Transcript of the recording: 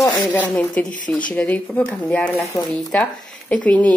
È veramente difficile, devi proprio cambiare la tua vita e quindi.